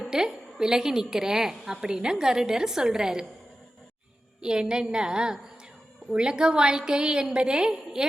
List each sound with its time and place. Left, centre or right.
0.1 s a woman's voice: centre
4.4 s a woman's voice: centre